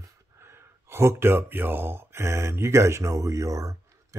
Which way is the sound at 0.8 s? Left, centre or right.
Right.